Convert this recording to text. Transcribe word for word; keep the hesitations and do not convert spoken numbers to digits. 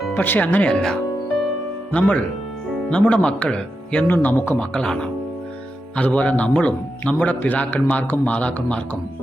പക്ഷെ അങ്ങനെയല്ല. നമ്മൾ നമ്മുടെ മക്കൾ എന്നും നമുക്ക് മക്കളാണ്. അതുപോലെ നമ്മളും നമ്മുടെ പിതാക്കന്മാർക്കും മാതാക്കന്മാർക്കും.